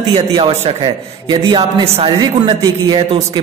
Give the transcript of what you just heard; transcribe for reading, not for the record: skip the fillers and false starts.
अति आवश्यक है। यदि आपने शारीरिक उन्नति की है तो उसके।